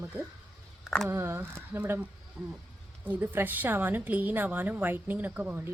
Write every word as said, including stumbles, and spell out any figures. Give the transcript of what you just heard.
നമുക്ക് നമ്മുടെ ഇത് ഫ്രഷ് ആവാനും ക്ലീൻ ആവാനും വൈറ്റനിങ്ങിനൊക്കെ വേണ്ടി.